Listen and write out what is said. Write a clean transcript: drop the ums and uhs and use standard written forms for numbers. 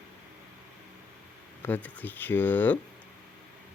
Hadi kızım.